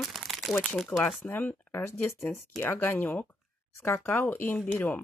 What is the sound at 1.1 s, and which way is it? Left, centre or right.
Speech, left.